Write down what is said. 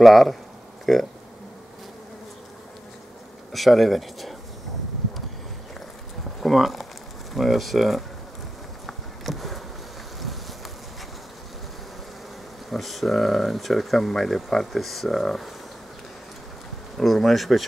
Clar că și-a revenit. Acum noi o să încercăm mai departe să îl urmărim și pe